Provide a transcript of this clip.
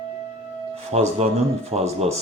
Fazlanın fazlası.